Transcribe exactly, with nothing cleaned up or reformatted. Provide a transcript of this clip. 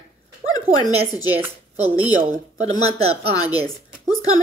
What important messages for Leo for the month of August? Who's coming?